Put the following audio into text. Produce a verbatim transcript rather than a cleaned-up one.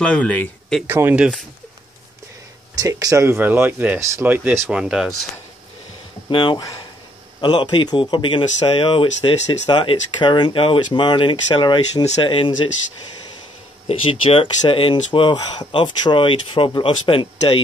Slowly, it kind of ticks over like this, like this one does. Now, a lot of people are probably gonna say, oh, it's this, it's that, it's current, oh, it's Marlin acceleration settings, it's, it's your jerk settings. Well, I've tried, probably, I've spent days